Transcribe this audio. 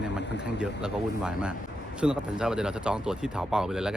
เนี่ยมันค่อนข้างเยอะแล้วก็วุ่นวายมาก ซึ่งเราก็ตัดสินใจว่าเดี๋ยวเราจะจองตั๋วที่เถาเป่าไปเลยแล้วกัน.